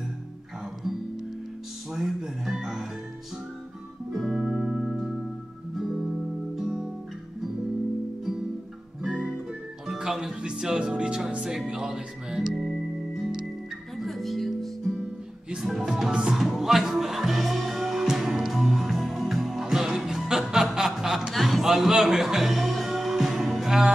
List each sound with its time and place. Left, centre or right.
0.8 s music: centre
4.1 s music: centre
9.8 s speech: centre
12.6 s music: centre
15.5 s music: centre
16.3 s music: centre